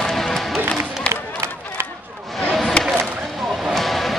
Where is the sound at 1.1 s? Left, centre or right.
Left.